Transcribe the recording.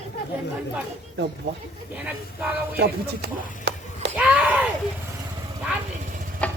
என் நண்பன். அப்பா. எனக்காக உயிரை தப்பிச்சிட்டு. கொடுப்பான். ஏய்! யார் நீ?